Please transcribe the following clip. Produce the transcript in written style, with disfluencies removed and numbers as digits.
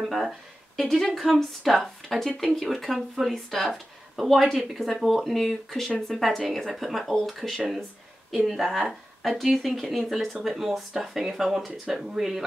It didn't come stuffed. I did think it would come fully stuffed, but what I did, because I bought new cushions and bedding, is I put my old cushions in there. I do think it needs a little bit more stuffing if I want it to look really